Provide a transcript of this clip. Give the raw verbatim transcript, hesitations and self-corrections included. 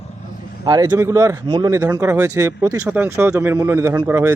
আর এই জমিগুলোর মূল্য নির্ধারণ করা হয়েছে, প্রতি শতাংশ জমির মূল্য নির্ধারণ করা হয়েছে।